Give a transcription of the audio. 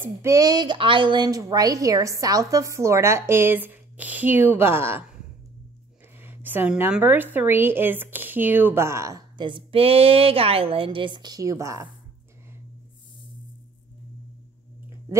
Big island right here south of Florida is Cuba. So number 3 is Cuba. This big island is Cuba.